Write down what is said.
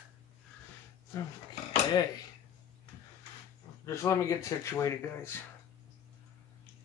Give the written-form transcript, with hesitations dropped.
Okay. Just let me get situated, guys.